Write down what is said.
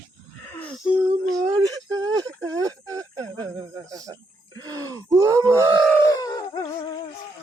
ও মা।